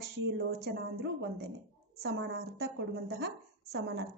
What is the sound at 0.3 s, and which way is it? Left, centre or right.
A woman's voice, right.